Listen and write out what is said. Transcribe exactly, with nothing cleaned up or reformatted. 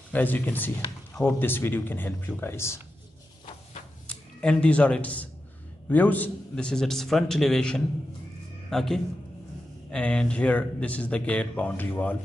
As you can see. Hope this video can help you guys. And these are its views. This is its front elevation. Okay, and here this is the gate boundary wall.